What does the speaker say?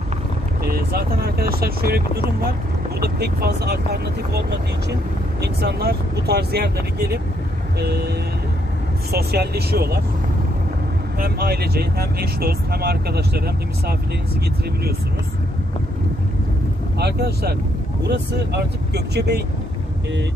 Zaten arkadaşlar şöyle bir durum var. Burada pek fazla alternatif olmadığı için insanlar bu tarz yerlere gelip sosyalleşiyorlar. Hem ailece hem eş dost hem arkadaşlar hem de misafirlerinizi getirebiliyorsunuz. Arkadaşlar burası artık Gökçebey.